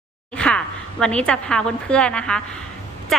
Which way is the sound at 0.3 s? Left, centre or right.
Centre.